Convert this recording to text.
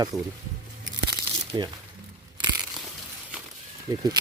50เนี่ย นี่คือ